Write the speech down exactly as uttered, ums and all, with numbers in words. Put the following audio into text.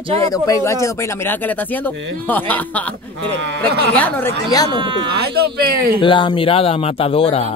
Mire, don Pey, don Pey, la mirada que le está haciendo. Sí. Reptiliano, reptiliano. Ay, don Pey. La mirada matadora.